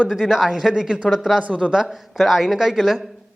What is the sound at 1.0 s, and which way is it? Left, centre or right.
Speech, centre.